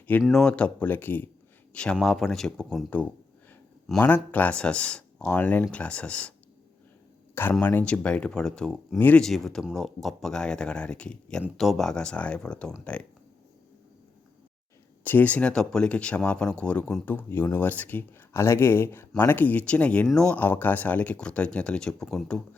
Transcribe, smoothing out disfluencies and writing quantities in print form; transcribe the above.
ఎన్నో తప్పులకి క్షమాపణ చెప్పుకుంటూ మన classes, online classes కర్మ నుంచి బయటపడుతూ మీరు జీవితంలో గొప్పగా ఎదగడానికి ఎంతో బాగా సహాయపడుతూ ఉంటాయి. చేసిన తప్పులకి క్షమాపణ కోరుకుంటూ యూనివర్స్కి, అలాగే మనకి ఇచ్చిన ఎన్నో అవకాశాలకి కృతజ్ఞతలు చెప్పుకుంటూ.